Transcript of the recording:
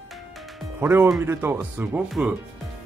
これを見るとすごく